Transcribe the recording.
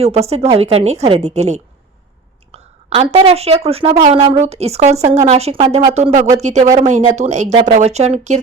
उपस्थित भाविकांनी खरेदी केली. आंतरराष्ट्रीय कृष्ण भावनामृत इस्कॉन संघ नाशिक माध्यमातून भगवद्गीतेवर महिन्यातून एकदा प्रवचन.